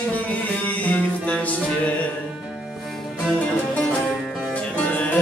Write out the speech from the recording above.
Νύχτες και.